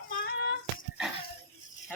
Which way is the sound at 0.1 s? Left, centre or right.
Left.